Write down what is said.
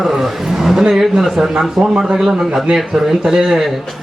ಅದನ್ನೇ ಹೇಳಿದ್ನಲ್ಲ ಸರ್, ನಾನು ಫೋನ್ ಮಾಡಿದಾಗೆಲ್ಲ ನನ್ಗೆ ಅದನ್ನೇ ಹೇಳ್ತಾರೆ, ಏನು ತಲೆ.